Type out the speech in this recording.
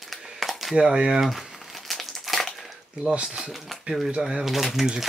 Yeah, the last period I have a lot of music.